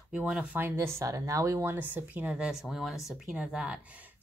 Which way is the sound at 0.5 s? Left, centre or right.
Right.